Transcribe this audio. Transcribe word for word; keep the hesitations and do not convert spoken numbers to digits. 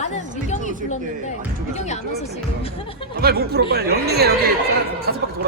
나는 미경이 불렀는데 미경이 안 와서 지금. 아, 빨리 못 풀어 빨리. 런닝에 여기 다섯 바퀴 돌아.